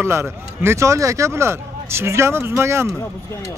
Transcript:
Necha oylik aka bular? Tish buzganmi, buzmaganmi? Yo'q, buzgan yo'q.